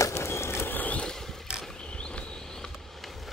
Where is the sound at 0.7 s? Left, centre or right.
Left.